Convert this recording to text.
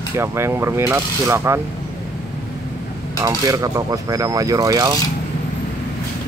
Siapa yang berminat silakan mampir ke toko sepeda Maju Royal.